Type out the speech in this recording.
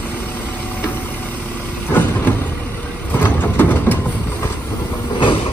(no speech)